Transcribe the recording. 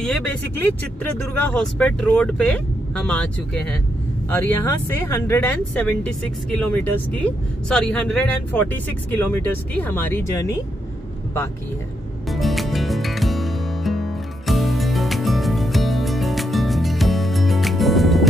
ये basically Chitradurga Hospet road पे हम आ चुके हैं और यहाँ से 176 किलोमीटर्स की, सॉरी 146 किलोमीटर्स की हमारी जर्नी बाकी है।